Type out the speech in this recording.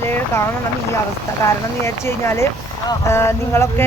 കാണണം ഈ അവസ്ഥ. കാരണം എന്ന് വിചാരിച്ചു കഴിഞ്ഞാൽ നിങ്ങളൊക്കെ.